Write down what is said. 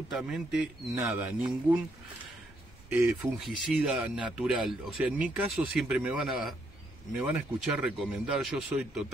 Absolutamente nada, ningún fungicida natural. O sea, en mi caso siempre me van a escuchar recomendar, yo soy